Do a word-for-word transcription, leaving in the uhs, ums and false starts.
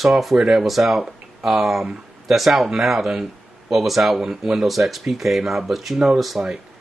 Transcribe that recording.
Software that was out, um, that's out now than what was out when Windows X P came out. But you notice like